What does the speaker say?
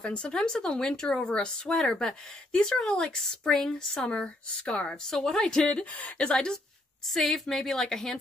And sometimes in the winter over a sweater, but these are all like spring, summer scarves. So what I did is I just saved maybe like a handful.